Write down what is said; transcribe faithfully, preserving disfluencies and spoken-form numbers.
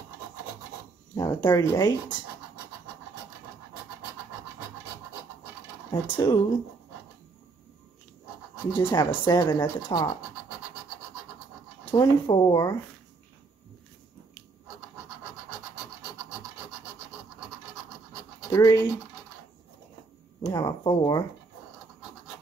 We have a thirty-eight, a two. You just have a seven at the top. twenty-four, three, we have a four.